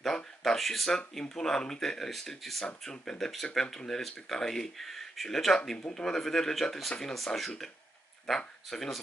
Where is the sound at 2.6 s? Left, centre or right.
Centre.